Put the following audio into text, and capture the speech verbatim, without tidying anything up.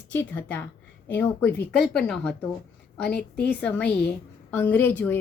નિશ્ચિત હતા, એનો કોઈ વિકલ્પ ન હતો. અને તે સમયે અંગ્રેજોએ.